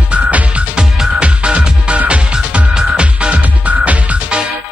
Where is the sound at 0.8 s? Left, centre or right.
Right.